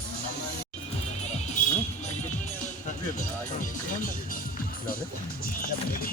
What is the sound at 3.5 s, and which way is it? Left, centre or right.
Music, left.